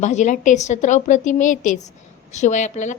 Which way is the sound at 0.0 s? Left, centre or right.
Left.